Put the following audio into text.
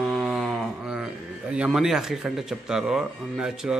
యమని అఖీక్ అంటే చెప్తారు. న్యాచురల్.